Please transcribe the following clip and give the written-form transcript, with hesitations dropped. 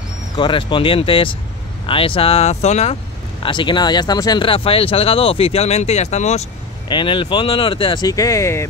correspondientes a esa zona. Así que nada, ya estamos en Rafael Salgado, oficialmente ya estamos en el fondo norte, así que